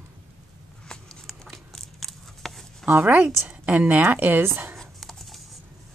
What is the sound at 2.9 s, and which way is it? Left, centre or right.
A woman's voice, right.